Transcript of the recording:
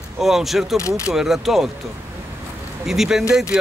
O a un certo punto verrà tolto. I dipendenti